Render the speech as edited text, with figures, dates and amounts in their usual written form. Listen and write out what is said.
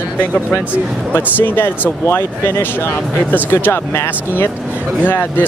Fingerprints, but seeing that it's a white finish, it does a good job masking it. You have this.